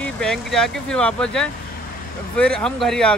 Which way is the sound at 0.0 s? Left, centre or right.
Centre.